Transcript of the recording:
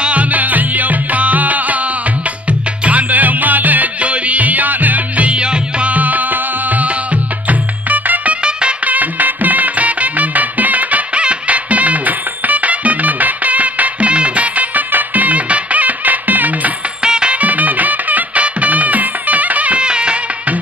Ayyappa, காந்தமல ஜோதியான Meiyappa.